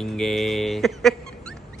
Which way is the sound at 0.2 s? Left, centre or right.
Centre.